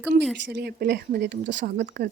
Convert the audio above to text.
Welcome, मी Harshali, happy लाईफमध्ये तुमचं स्वागत करते.